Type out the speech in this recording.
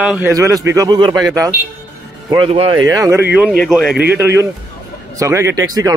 As well as पिकअपूय करपाक येता. कळ्ळें तुका? हे हांगर येवन हे एग्रिगेटर येवन सगळ्याक टॅक्सी.